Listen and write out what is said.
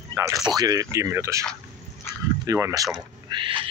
Al refugio de 10 minutos. Igual me asomo.